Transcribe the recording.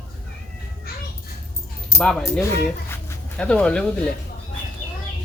বাবা লেবু রে, এত বড় লেবু দিলে।